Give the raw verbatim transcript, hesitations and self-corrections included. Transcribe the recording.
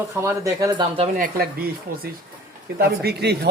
খামারে দেখালে দাম চাবেন এক লাখ বিশ পঁচিশ, কিন্তু আমি বিক্রি।